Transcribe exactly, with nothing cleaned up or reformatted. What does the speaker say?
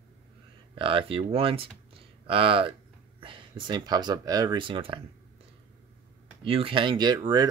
Uh, if you want. Uh, this thing pops up every single time. You can get rid